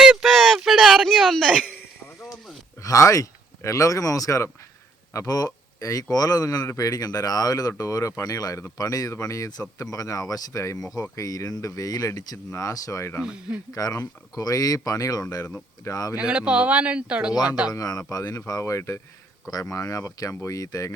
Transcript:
ഇപ്പൊ എപ്പഴാ ഇറങ്ങി വന്നേ? ഹായ്, എല്ലാവർക്കും നമസ്കാരം. അപ്പോൾ ഈ കോലം നിങ്ങളിട്ട് പേടിക്കണ്ട. രാവിലെ തൊട്ട് ഓരോ പണികളായിരുന്നു. പണി ചെയ്ത് പണി ചെയ്ത് സത്യം പറഞ്ഞ അവശതയായി. മുഖമൊക്കെ ഇരുണ്ട് വെയിലടിച്ച് നാശമായിട്ടാണ്. കാരണം കുറേ പണികളുണ്ടായിരുന്നു. രാവിലെ ഞങ്ങള് പോവാൻ തുടങ്ങുകയാണ്. അപ്പോൾ അതിന് ഭാഗമായിട്ട് കുറേ മാങ്ങ പറിക്കാൻ പോയി, തേങ്ങ.